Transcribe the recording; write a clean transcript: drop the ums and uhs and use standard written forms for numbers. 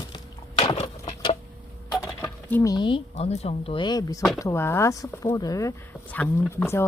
이미 어느 정도의 미소토와 수보를 장저.